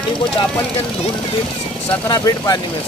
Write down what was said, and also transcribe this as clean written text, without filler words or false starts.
को चापन के ढूंढ 17 फीट पानी में।